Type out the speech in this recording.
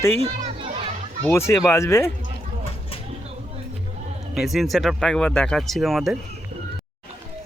তেই বসে বাজবে। মেশিন সেট আপটা একবার দেখাচ্ছি তোমাদের।